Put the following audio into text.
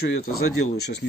Что я это заделаю сейчас.